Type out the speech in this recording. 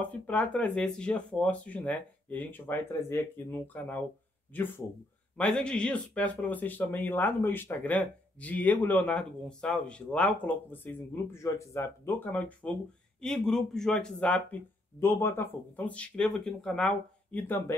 Para trazer esses reforços, né? E a gente vai trazer aqui no canal de Fogo. Mas antes disso, peço para vocês também ir lá no meu Instagram, Diego Leonardo Gonçalves. Lá eu coloco vocês em grupos de WhatsApp do canal de Fogo e grupos de WhatsApp do Botafogo. Então se inscreva aqui no canal e também